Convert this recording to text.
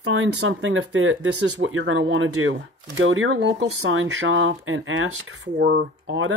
Find something to fit, this is what you're going to want to do. Go to your local sign shop and ask for